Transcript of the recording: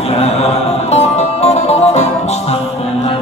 Πως θα ήθελα.